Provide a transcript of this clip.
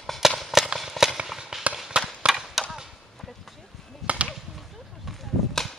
T'as touché? Mais je sais pas, c'est une touche ou je sais pas.